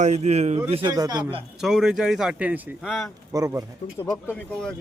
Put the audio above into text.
दिसत आहे तुम्ही. 4488. हा. बरोबर आहे. तुमचं बघतो मी कवळा.